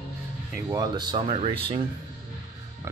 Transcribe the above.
Igual de Summit Racing.